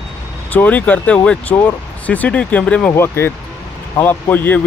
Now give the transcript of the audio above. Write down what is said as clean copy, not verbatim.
चोरी करते हुए चोर सीसीटीवी कैमरे में हुआ कैद। हम आपको ये।